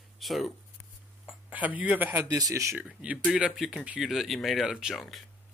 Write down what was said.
So, have you ever had this issue? You boot up your computer that you made out of junk.